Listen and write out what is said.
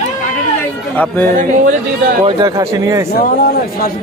আপনি কয়টা খাসি নিয়ে এসেছেন?